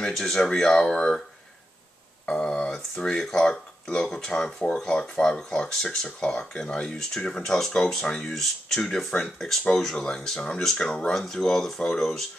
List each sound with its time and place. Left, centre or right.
0.1 s speech: centre
2.4 s speech: centre
9.9 s speech: centre